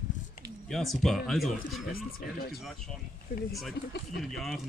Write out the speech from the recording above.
Ja, super. Also, ich bin ehrlich gesagt schon seit vielen Jahren.